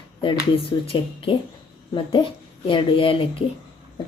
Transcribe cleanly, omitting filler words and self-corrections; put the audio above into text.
2 piece ಚಕ್ಕೆ ಮತ್ತು 2 ಏಲಕ್ಕಿ. ಮತ್ತು.